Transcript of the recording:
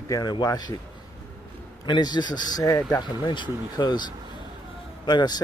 Down and watch it. And it's just a sad documentary because, like I said,